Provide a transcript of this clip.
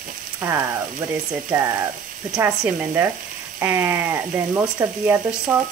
potassium in there, and then most of the other salt.